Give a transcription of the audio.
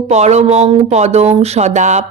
পরমং পদং সদা।